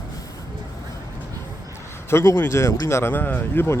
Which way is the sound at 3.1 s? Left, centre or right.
Left.